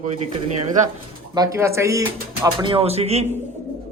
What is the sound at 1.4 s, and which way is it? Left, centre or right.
Speech, centre.